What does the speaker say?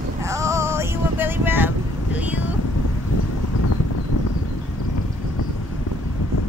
Oh, you want belly rub? Do you?